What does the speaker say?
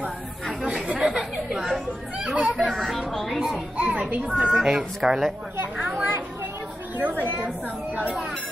Hey, Scarlett. There was like dim sum.